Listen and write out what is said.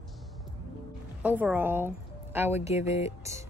Overall, I would give it